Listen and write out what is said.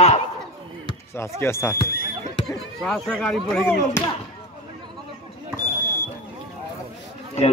साथ के साथ। साथ से गाड़ी बढ़ गेलै।